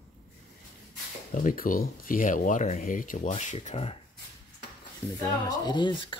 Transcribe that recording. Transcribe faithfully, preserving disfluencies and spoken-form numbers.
That'll be cool. If you had water in here, you could wash your car in the garage. It is